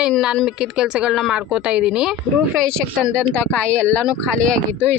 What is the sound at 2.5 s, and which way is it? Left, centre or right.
Speech, centre.